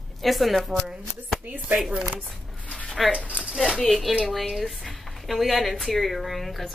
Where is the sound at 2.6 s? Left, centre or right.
Left.